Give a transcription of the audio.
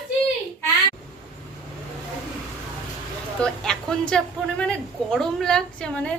তো এখন যা পরিমাণে গরম লাগছে, মানে।